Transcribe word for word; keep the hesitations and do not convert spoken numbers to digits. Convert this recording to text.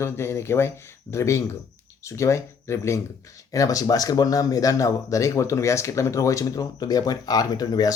એને કહેવાય ડ્રિબલિંગ. શું કહેવાય? ડ્રિબલિંગ. એના પછી બાસ્કેટબોલના મેદાનના દરેક વર્તુળનો વ્યાસ કેટલા મીટર હોય છે મિત્રો? તો બે પોઈન્ટ આઠ મીટરનો વ્યાસ.